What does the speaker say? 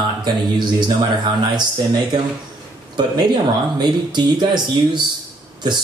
Not going to use these no matter how nice they make them. But maybe I'm wrong. Maybe, do you guys use the